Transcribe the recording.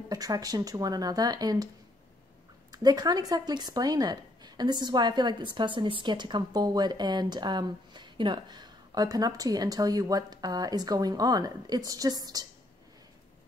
Attraction to one another, and they can't exactly explain it. And this is why I feel like this person is scared to come forward and, you know, open up to you and tell you what is going on. It's just,